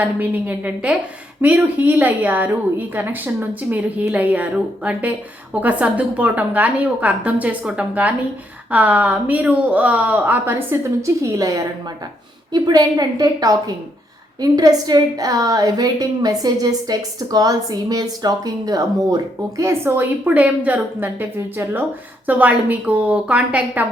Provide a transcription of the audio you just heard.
దాని మీనింగ్ ఏంటంటే మీరు హీల్ అయ్యారు, ఈ కనెక్షన్ నుంచి మీరు హీల్ అయ్యారు. అంటే ఒక సర్దుకుపోవటం కానీ, ఒక అర్థం చేసుకోవటం కానీ, మీరు ఆ పరిస్థితి నుంచి హీల్ అయ్యారనమాట. ఇప్పుడు ఏంటంటే talking, interested, awaiting messages, text, calls, emails, talking more. Okay, so ఇప్పుడు ఏం జరుగుతుందంటే ఫ్యూచర్లో, సో వాళ్ళు మీకు కాంటాక్ట్.